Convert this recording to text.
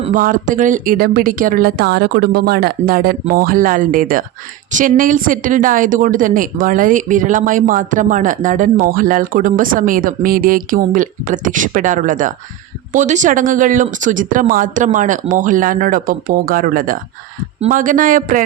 വാർത്തകളിൽ ഇടം പിടിക്കാറുള്ള താരകുടുംബമാണ് നടൻ മോഹൻലാലിന്റേത്. ചെന്നൈയിൽ സെറ്റിൽഡ് ആയതുകൊണ്ട് തന്നെ വളരെ വിരളമായി മാത്രമാണ് നടൻ മോഹൻലാൽ കുടുംബസമേതം മീഡിയയ്ക്ക് മുമ്പിൽ പ്രത്യക്ഷപ്പെടാറുള്ളത്. പൊതുചടങ്ങുകളിലും സുചിത്ര മാത്രമാണ് മോഹൻലാലിനോടൊപ്പം പോകാറുള്ളത്. മകനായ.